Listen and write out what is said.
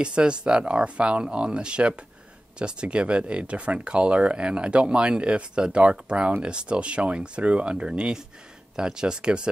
Pieces that are found on the ship, just to give it a different color. And I don't mind if the dark brown is still showing through underneath. That just gives